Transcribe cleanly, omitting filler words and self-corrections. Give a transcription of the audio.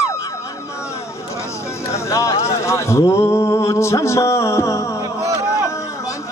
ہو چماں۔